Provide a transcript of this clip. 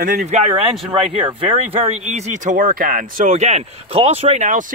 And then you've got your engine right here. Very, very easy to work on. So again, call us right now.